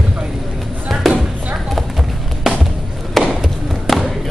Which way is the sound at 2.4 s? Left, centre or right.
Centre.